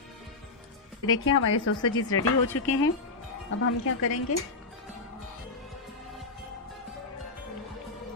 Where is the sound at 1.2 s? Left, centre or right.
Left.